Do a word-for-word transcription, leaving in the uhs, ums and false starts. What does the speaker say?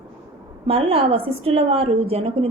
మరల వశిష్ఠుల వారు జనకుని.